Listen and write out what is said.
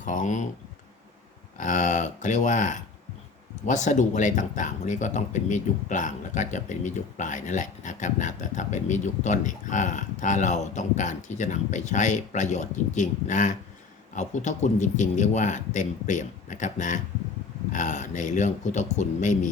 ของ เขาเรียกว่า วัสดุอะไรต่างๆพวกนี้ก็ต้องเป็นมีดยุคกลางแล้วก็จะเป็นมีดยุคปลายนั่นแหละนะครับนะแต่ถ้าเป็นมีดยุคต้นเนี่ยถ้าเราต้องการที่จะนำไปใช้ประโยชน์จริงๆนะ เอาพุทธคุณจริงๆเรียกว่าเต็มเปี่ยมนะครับนะ ในเรื่องพุทธคุณไม่มี